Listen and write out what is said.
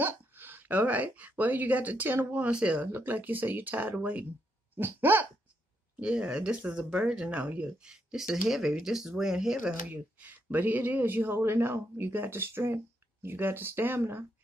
All right. Well, you got the Ten of Wands here. Look like you say you're tired of waiting. Yeah, this is a burden on you. This is heavy. This is weighing heavy on you. But here it is. You holding on. You got the strength. You got the stamina.